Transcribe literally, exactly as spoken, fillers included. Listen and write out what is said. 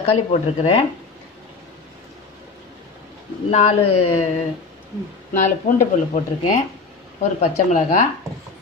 தக்காளி போட்டிருக்கிறேன். நாலு நாலு பூண்டு பல் போட்டிருக்கேன். ஒரு பச்சை மிளகாய்.